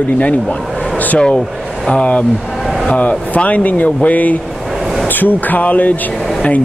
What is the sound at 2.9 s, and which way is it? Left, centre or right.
Speech, left.